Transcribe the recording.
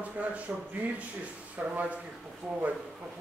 Сказати, що більшість сарматських поховань.